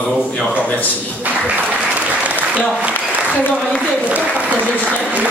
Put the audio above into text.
Bravo et encore merci. Alors, très en réalité, elles ne vont pas partager le chèque.